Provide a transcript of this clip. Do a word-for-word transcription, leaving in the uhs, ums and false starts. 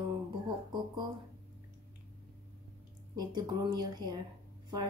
Buhok ko ko. Need to groom your hair first.